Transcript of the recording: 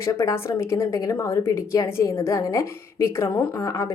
രക്ഷപ്പെടാൻ ശ്രമിക്കുന്നുണ്ടെങ്കിലും അവർ പിടിക്കുകയാണ് ചെയ്യുന്നത്. അങ്ങനെ വിക്രമും.